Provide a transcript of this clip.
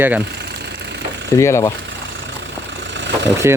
ยกัน จะเรียกอะไรวะ โอเค